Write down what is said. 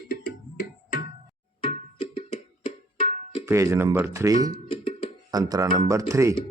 Page number 3, Antara number 3.